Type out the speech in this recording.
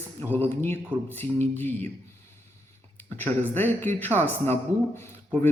Головні корупційні дії. Через деякий час НАБУ